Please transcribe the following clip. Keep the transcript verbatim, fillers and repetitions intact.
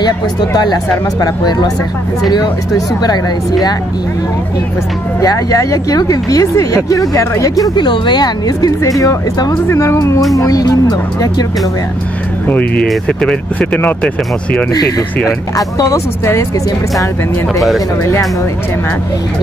Haya puesto todas las armas para poderlo hacer. En serio, estoy súper agradecida y, y pues ya, ya, ya quiero que empiece, ya quiero que, ya quiero que lo vean. Es que en serio, estamos haciendo algo muy, muy lindo. Ya quiero que lo vean. Muy bien, se te ve, se te nota esa emoción, esa ilusión. A todos ustedes que siempre están al pendiente de Noveleando, de Chema.